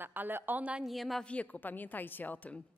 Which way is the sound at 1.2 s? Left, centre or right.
Left.